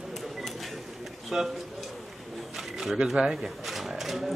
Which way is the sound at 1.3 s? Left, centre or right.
Centre.